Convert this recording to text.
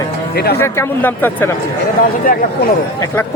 এটা কেমন দাম চাচ্ছেন আপনি? এটা দাম হচ্ছে 1,15,000। 1 লাখ।